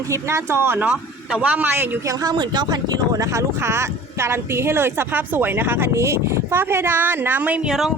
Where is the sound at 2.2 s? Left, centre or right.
Right.